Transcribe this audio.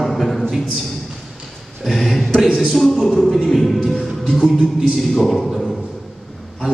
Una bella notizia. Prese solo due provvedimenti di cui tutti si ricordano.